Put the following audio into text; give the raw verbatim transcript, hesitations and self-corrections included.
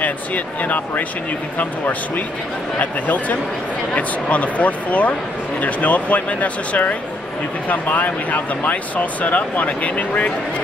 And see it in operation, you can come to our suite at the Hilton. It's on the fourth floor. There's no appointment necessary. You can come by. We have the mice all set up on a gaming rig.